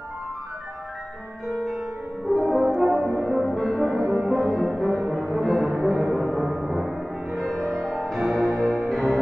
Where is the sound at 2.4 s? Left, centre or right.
Centre.